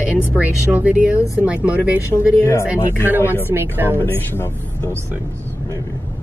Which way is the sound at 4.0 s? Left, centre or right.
Left.